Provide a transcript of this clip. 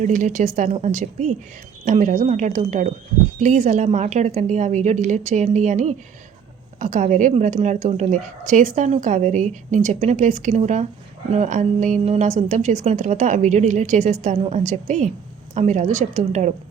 Delete చేస్తాను అని చెప్పి అమ్మిరాజు మాట్లాడుతూ ఉంటాడు. ప్లీజ్ అలా మాట్లాడకండి, ఆ వీడియో డిలీట్ చేయండి అని ఆ కావేరి బ్రతిమలాడుతూ ఉంటుంది. చేస్తాను కావేరి, నేను చెప్పిన ప్లేస్కి నువ్వురా, నేను నా సొంతం చేసుకున్న తర్వాత ఆ వీడియో డిలీట్ చేసేస్తాను అని చెప్పి అమ్మిరాజు చెప్తూ ఉంటాడు.